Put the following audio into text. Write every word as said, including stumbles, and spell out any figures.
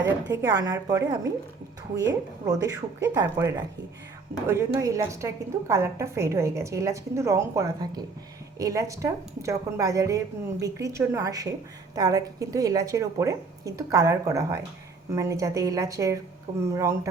বাজার থেকে আনার পরে আমি ধুয়ে রোদে শুকিয়ে তারপরে রাখি। ওই জন্য এলাচটা কিন্তু কালারটা ফেড হয়ে গেছে। এলাচ কিন্তু রং করা থাকে। এলাচটা যখন বাজারে বিক্রির জন্য আসে, তার আগে কিন্তু এলাচের ওপরে কিন্তু কালার করা হয়, মানে যাতে এলাচের রঙটা।